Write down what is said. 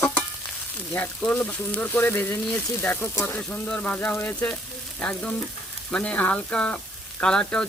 ঘ্যাটকোল সুন্দর করে ভেজে নিয়েছি, দেখো কত সুন্দর ভাজা হয়েছে, একদম মানে হালকা কালারটাও।